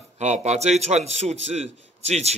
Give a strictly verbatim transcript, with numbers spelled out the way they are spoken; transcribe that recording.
好，把这一串数字记起。